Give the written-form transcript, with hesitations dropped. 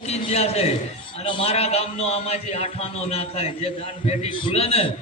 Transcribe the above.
ગયા છે અને મારા ગામનો આમાંથી આઠાનો ના ખાય. જે દાન પેટી ખુલે ને.